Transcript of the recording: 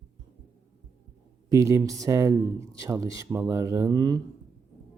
Bilimsel çalışmaların.